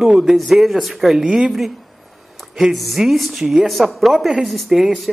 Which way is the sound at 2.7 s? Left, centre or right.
Centre.